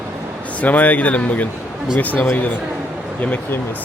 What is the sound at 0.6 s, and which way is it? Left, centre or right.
Speech, left.